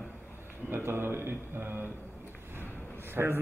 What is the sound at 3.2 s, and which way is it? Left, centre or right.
Speech, right.